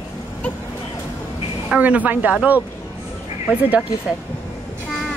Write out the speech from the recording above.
Are we gonna find Donald? What's the ducky say?